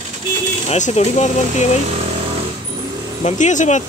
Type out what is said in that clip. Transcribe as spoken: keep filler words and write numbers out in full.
ऐसे थोड़ी बात बनती है भाई, बनती है ऐसे बात।